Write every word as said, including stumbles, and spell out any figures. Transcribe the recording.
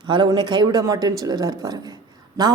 அதில் உன்னை கைவிட மாட்டேன்னு சொல்லுறார் பாருங்க. நான்.